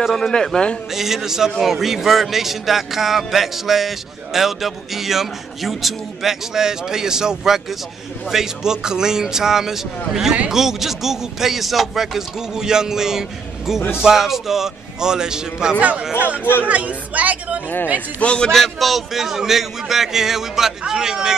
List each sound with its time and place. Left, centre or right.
0.0 s a man's voice: centre
0.3 s a man's voice: centre
0.9 s a man's voice: centre
6.5 s a man's voice: centre
16.3 s speech: left
16.6 s speech: right
18.2 s a man's voice: left
18.5 s a man's voice: centre